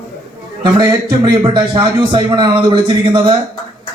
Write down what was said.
നമ്മുടെ ഏറ്റവും പ്രിയപ്പെട്ട ഷാജു സൈമണാണ് അത് വിളിച്ചിരിക്കുന്നത്.